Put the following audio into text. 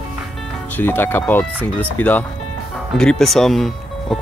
Czyli ta kapa od Single Speeda. Gripy są.